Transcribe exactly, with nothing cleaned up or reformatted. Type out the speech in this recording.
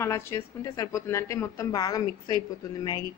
అలా చేసుకుంటే సరిపోతుంది. అంటే మొత్తం బాగా మిక్స్ అయిపోతుంది మ్యాగీ.